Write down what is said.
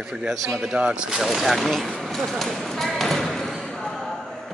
Forget some of the dogs because they'll attack me.